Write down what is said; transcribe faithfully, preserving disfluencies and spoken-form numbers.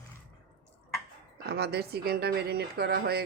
আমাদের চিকেনটা ম্যারিনেট করা হয়ে।